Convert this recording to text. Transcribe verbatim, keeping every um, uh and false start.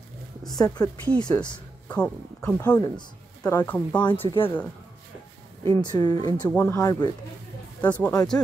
Separate pieces, com- components that I combine together into, into one hybrid. That's what I do.